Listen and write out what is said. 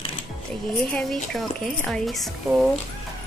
तो ये heavy frock है और इसको।